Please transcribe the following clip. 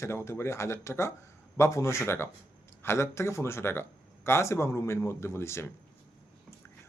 সেটা হতে পারে 1000 টাকা বা 1500 টাকা, 1000 থেকে 1500 টাকা কাজ এবং রুমের মধ্যে বলেছি আমি।